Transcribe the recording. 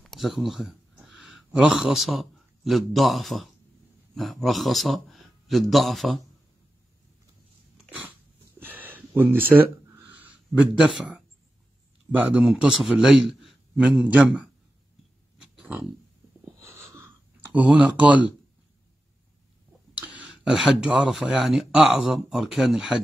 جزاكم الله خير. رخص للضعفة، نعم، رخص للضعفة والنساء بالدفع بعد منتصف الليل من جمع. وهنا قال الحج عرفة، يعني أعظم أركان الحج.